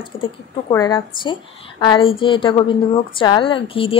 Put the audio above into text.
আজকে থেকে একটু করে রাখছি। আর এই যে এটা গোবিন্দভোগ চাল, ঘি দিয়ে।